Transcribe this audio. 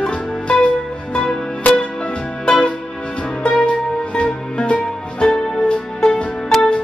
(no speech)